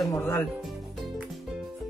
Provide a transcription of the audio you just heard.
Mordal.